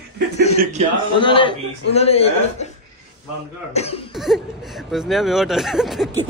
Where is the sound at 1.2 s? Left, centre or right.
Centre.